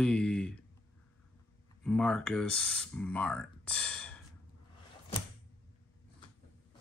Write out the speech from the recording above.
Marcus Smart.